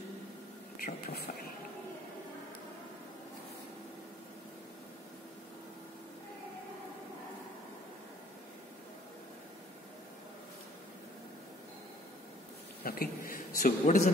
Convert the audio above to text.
Draw profile. Okay, so what is the